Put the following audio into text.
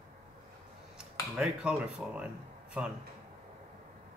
And very colorful and fun.